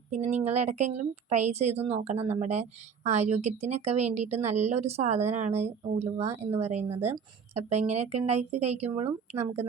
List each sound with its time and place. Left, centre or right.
0.1 s a woman's voice: right